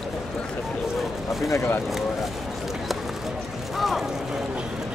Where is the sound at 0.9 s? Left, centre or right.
Centre.